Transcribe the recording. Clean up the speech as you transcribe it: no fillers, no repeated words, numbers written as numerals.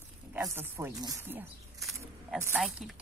Pegar essas folhinhas aqui, ó. Essa tá aqui.